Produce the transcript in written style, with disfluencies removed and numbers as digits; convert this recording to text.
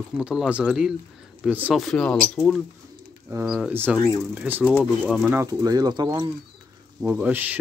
يكون مطلع زغاليل بيتصاب فيها على طول الزغلول، بحيث اللي هو بيبقى مناعته قليلة طبعا ومبقاش.